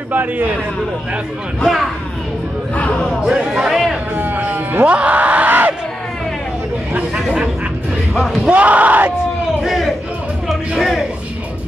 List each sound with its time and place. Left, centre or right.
0.1 s a man's voice: right
1.6 s speech: centre
2.7 s a sound: left
3.3 s a sound: centre
4.1 s a sound: right
7.0 s chatter: centre
8.1 s speech: centre
8.5 s speech: right
9.1 s crowd: centre
9.7 s speech: centre